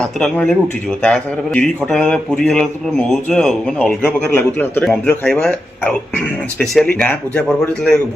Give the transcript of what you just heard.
ଭାତ ଡାଲମା ହେଲେ ବି ଉଠିଯିବ। ତା ସାଙ୍ଗରେ କ୍ଷୀରି ଖଟା ହେଲା, ପୁରୀ ହେଲା ତ ପୁରା ମଉଜ ଆଉ ମାନେ ଅଲଗା ପ୍ରକାର ଲାଗୁଥିଲା ସତରେ ମନ୍ଦିର ଖାଇବା। ଆଉ ସ୍ପେସିଆଲି ଗାଁ ପୂଜା ପର୍ବ ଯେତେବେଳେ।